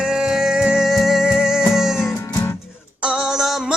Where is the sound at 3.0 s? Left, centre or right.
Centre.